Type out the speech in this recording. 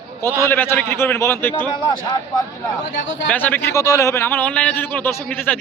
কত হলে বেচা বিক্রি করবেন বলেন তো একটু? বেচা বিক্রি কত হলে হবেন? আমার অনলাইনে যদি কোনো দর্শক নিতে চায়।